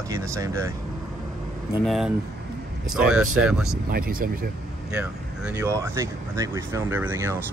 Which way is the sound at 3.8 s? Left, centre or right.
Right.